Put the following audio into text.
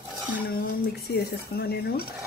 మనం మిక్సీ వేసేసుకున్నాం. నేను.